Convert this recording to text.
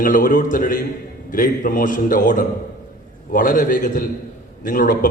നിങ്ങളുടെ ഓരോരുത്തരുടെയും grade പ്രൊമോഷന്റെ order വളരെ വേഗത്തിൽ നിങ്ങളോടൊപ്പം.